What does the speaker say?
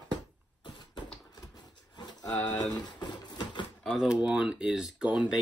Other one is Gonbei